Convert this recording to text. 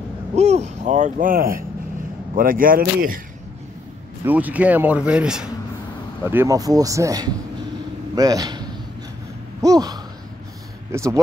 Woo, hard grind. But I got it in. Do what you can, motivators. I did my full set. Man, whew, it's a